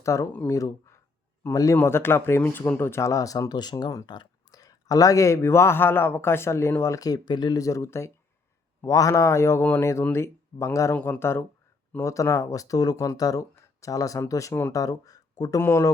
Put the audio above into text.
మీరు మళ్ళీ మొదట్లా ప్రేమించుకుంటూ చాలా సంతోషంగా ఉంటారు. అలాగే వివాహాల అవకాశాలు లేని వాళ్ళకి పెళ్ళిళ్ళు జరుగుతాయి. వాహన యోగం అనేది ఉంది. బంగారం కొంటారు, నూతన వస్తువులు కొంటారు, చాలా సంతోషంగా ఉంటారు. కుటుంబంలో.